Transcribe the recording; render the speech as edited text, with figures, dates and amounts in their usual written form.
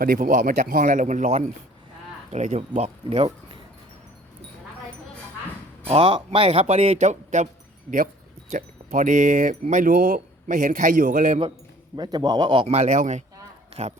อดีผมออกมาจากห้องแล้วแล้วมันร้อน ก็เลยจะบอกเดี๋ยว รับอะไรเพิ่มเหรอคะ อ๋อไม่ครับพอดีจะเดี๋ยวจะพอดีไม่รู้ไม่เห็นใครอยู่ก็เลยว่าจะบอกว่าออกมาแล้วไง ครับ